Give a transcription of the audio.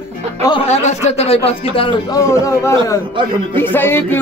Oh, elvesztettem egy basszgitárost. Oh, no, várjál. Visszaépül.